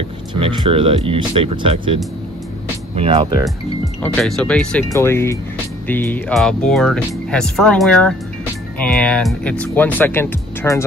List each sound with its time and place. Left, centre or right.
0.3 s speech: centre
3.0 s speech: centre
4.0 s speech: centre